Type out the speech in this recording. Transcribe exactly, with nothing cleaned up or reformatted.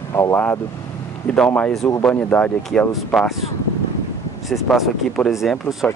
Ao lado e dão mais urbanidade aqui ao espaço. Esse espaço aqui, por exemplo, só